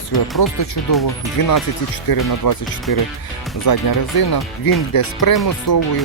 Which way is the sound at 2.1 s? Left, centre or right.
Left.